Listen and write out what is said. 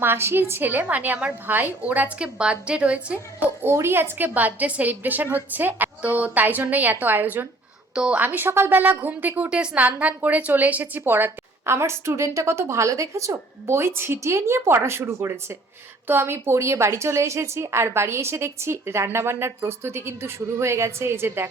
মাসির ছেলে মানে আমার ভাই, ওর আজকে বার্থডে রয়েছে, তো ওরই আজকে বার্থডে সেলিব্রেশন হচ্ছে, তো তাই জন্যই এত আয়োজন। তো আমি সকালবেলা ঘুম থেকে উঠে স্নান ধান করে চলে এসেছি পড়াতে। আমার স্টুডেন্টটা কত ভালো দেখেছো, বই ছিটিয়ে নিয়ে পড়া শুরু করেছে। তো আমি পড়িয়ে বাড়ি চলে এসেছি, আর বাড়ি এসে দেখছি রান্নাবান্নার প্রস্তুতি কিন্তু শুরু হয়ে গেছে। এই যে দেখো।